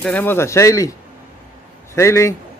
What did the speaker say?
Tenemos a Shaylee. Shaylee.